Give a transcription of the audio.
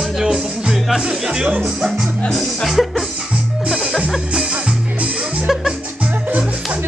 Vidéo, faut bouger. Ah, c'est vidéo.